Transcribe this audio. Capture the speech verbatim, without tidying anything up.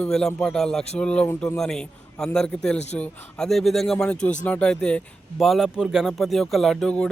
వేలంపాట లక్షల్లో ఉంటుందని అందరికీ తెలుసు. అదేవిధంగా మనం చూసినట్టయితే బాలాపూర్ గణపతి యొక్క లడ్డు కూడా.